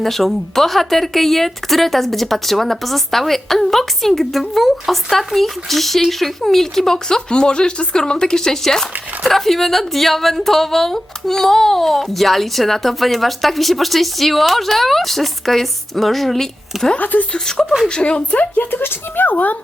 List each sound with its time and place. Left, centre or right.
0.0 s a woman's voice: centre
7.3 s a woman's voice: centre
17.0 s speech: left
17.3 s speech: centre
17.8 s speech: centre; by 18.8 s left
18.8 s speech: left